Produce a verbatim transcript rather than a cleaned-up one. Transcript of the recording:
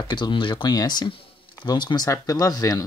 Porque todo mundo já conhece. Vamos começar pela Vênus.